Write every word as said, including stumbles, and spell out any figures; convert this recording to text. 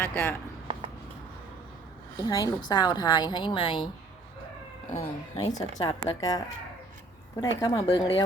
กะ สิให้ลูกสาวถ่ายให้ใหม่ อืมให้ชัดๆแล้วก็ ผู้ใดเข้ามาเบิ่งแล้ว